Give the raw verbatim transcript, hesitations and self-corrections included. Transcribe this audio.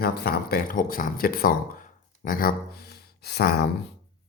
ครับสามแปดหกสามเจ็ดสองนะครับสาม